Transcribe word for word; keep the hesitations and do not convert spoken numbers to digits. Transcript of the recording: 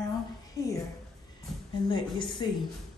Here and let you see.